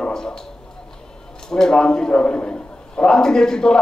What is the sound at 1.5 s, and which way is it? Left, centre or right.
A man's voice, centre.